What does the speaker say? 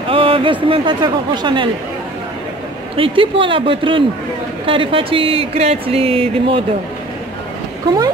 Vestimentația Coco Chanel. E tipul ăla bătrân care face creațiile de modă. Cum e?